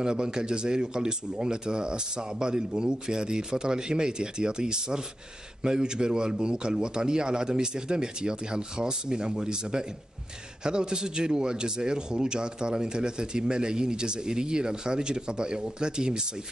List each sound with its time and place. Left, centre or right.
0.0 s speech: centre